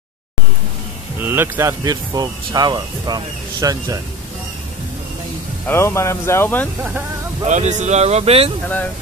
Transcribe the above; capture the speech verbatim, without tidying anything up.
Look at that beautiful tower from Shenzhen. Hello, my name is Alvin. Hello, this is Robin. Hello.